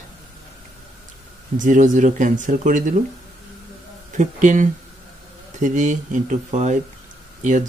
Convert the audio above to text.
0 0 cancel কৰি দিলোঁ। 15, 3 into 5, ইয়াত।